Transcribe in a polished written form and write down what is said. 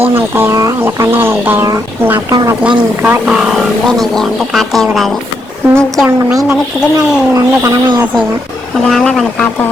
பெரியவங்கள்ட்டையோ இல்லை குழந்தைகள்கிட்டயோ இல்லை அக்கம் பக்கத்துல நீங்கள் கோவத்தை வந்து இன்னைக்கு வந்து காட்டவே கூடாது. இன்னைக்கு உங்கள் மைண்ட் வந்து கிரிமினல் வந்து தனமாக யோசிக்கும். அதனால கொஞ்சம் பார்த்து.